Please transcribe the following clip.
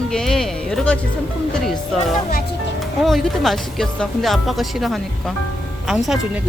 게 여러 가지 상품들이 있어요. 이것도 맛있겠다. 어, 이것도 맛있겠어. 근데 아빠가 싫어하니까 안 사주네.